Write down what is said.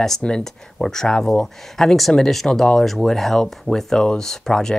Investment or travel. Having some additional dollars would help with those projects.